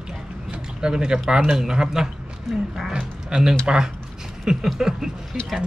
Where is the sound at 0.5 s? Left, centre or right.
Centre.